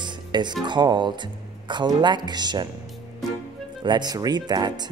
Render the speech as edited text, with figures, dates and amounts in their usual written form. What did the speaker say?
Is called collection. Let's read that.